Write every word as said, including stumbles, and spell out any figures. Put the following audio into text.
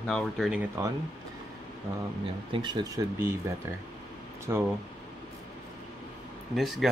Now we're turning it on. Um, you know, things should, should be better. So this guy.